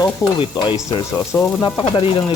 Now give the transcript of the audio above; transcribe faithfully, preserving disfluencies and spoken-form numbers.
Tofu with oyster sauce. So napakadali lang.